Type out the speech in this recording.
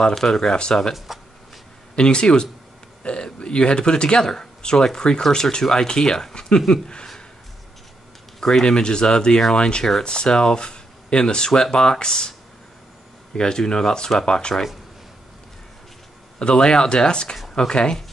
Lot of photographs of it. And you can see it was, you had to put it together. Sort of like precursor to IKEA. Great images of the airline chair itself. In the sweatbox. You guys do know about the sweatbox, right? The layout desk, okay.